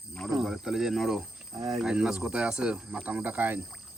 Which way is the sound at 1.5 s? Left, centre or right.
Centre.